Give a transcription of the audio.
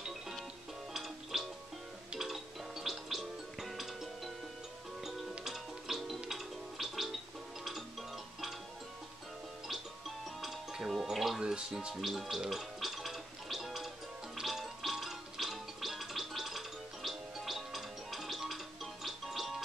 Okay, well, all this needs to be moved up.